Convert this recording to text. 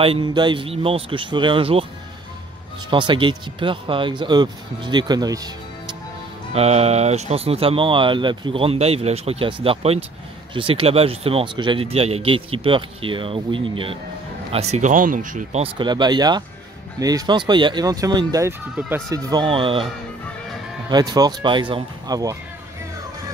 Une dive immense que je ferai un jour. Je pense à Gatekeeper par exemple. Je dis des conneries. Je pense notamment à la plus grande dive, là je crois qu'il y a Cedar Point. Je sais que là-bas justement, ce que j'allais dire, il y a Gatekeeper qui est un wing assez grand, donc je pense que là-bas il y a. Mais je pense qu'il y a éventuellement une dive qui peut passer devant Red Force par exemple, à voir.